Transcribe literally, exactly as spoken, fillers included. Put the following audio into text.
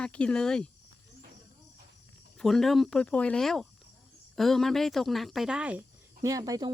กินเลย ฝนเริ่มโปรยๆแล้ว เออ มันไม่ได้ตกหนักไปได้ เนี่ยไปตรง